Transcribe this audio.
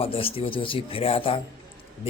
10 દિવસ પછી ફર્યા હતા.